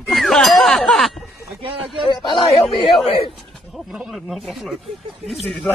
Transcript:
Again, again. Help me, help me. No problem, no problem. Easy.